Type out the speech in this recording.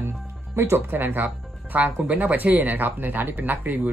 ไม่จบแค่นั้นครับ ทางคุณเบนซ์อาปาเช่นะครับในฐานะที่เป็นนักรีวิว